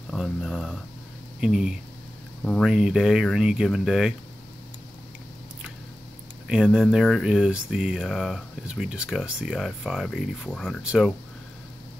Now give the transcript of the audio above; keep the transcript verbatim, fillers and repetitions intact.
On uh, any rainy day or any given day. And then there is the, uh, as we discussed, the i five eighty-four hundred. So.